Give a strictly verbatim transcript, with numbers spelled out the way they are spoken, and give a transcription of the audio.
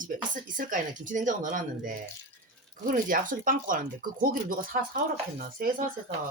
집에 있을, 있을까 해나 김치 냉장고 넣어놨는데 그거를 이제 약속이 빵꾸 가는데 그 고기를 누가 사, 사오라 했나? 세사 세사.